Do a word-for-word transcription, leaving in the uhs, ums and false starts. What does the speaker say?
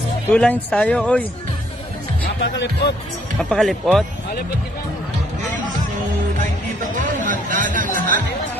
Two lines tayo, oy. Mapakalipot. Mapakalipot. Malipot kita. Okay, so nakikita ko, handa na ang lahat.